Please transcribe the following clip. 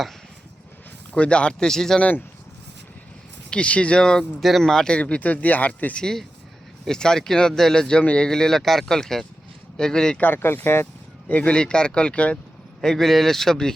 কইদা হাঁটতেছি জানেন? কৃষিজদের মাঠের ভিতর দিয়ে হাঁটতেছি। এই চার কিনার দিয়ে হলো জমি, এগুলি হলো কারকল ক্ষেত, এগুলি কারকল ক্ষেত, এগুলি কারকল ক্ষেত, এগুলি হলো সবজি।